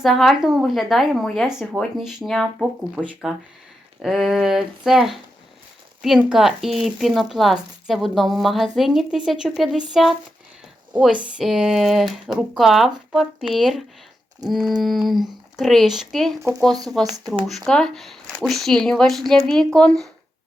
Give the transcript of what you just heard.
В загальному виглядає моя сьогоднішня покупочка. Це пінка і пінопласт, це в одному магазині 1050. Ось рукав, папір, кришки, кокосова стружка, ущільнювач для вікон.